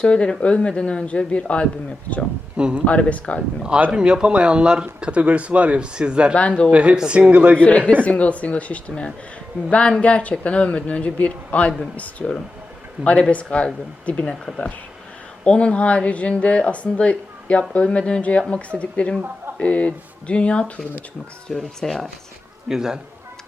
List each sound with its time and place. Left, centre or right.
0.0 s a woman's voice: left
2.6 s speech: centre
2.8 s a woman's voice: left
3.9 s speech: centre
7.6 s a woman's voice: left
15.4 s a woman's voice: left
21.5 s speech: centre
22.7 s speech: centre